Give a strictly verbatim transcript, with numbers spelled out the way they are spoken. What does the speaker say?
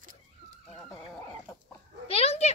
They don't get